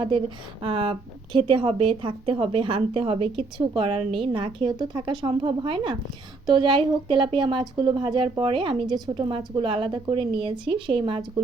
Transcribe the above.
আমাদের খেতে হবে, থাকতে হবে, আনতে হবে, কিচ্ছু করার নেই, না খেয়েও তো থাকা সম্ভব হয় না। তো যাই হোক, তেলাপিয়া মাছগুলো ভাজার পরে আমি যে ছোটো মাছগুলো আলাদা করে নিয়েছি সেই মাছগুলো।